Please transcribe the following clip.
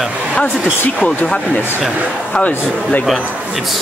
How is it a sequel to Happiness? Yeah. How is it like that? It's